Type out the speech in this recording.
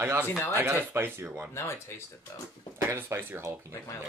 I got a spicier one. Now I taste it though. I got a spicier jalapeno. Like my